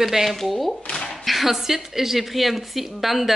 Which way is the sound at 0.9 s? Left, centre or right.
Left.